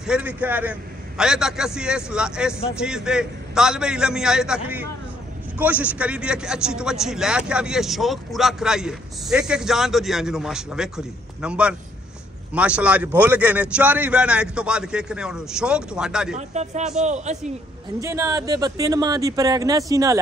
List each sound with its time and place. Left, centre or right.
0.0 s a man's voice: centre
16.3 s speech: right
18.0 s speech: centre